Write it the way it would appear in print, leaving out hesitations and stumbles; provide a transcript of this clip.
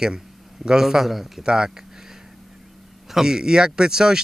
Golfa? Golf z rakiem. Tak. I jakby coś,